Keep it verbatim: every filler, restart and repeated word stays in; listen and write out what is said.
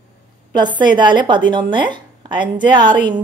Plus ചെയ്താൽ പതിനൊന്ന്, അഞ്ച് ആറ്.